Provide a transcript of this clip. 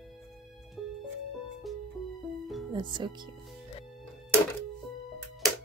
That's so cute.